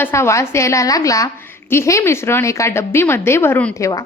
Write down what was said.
असा वास यायला लागला की हे मिश्रण एका डब्बीमध्ये भरून ठेवा.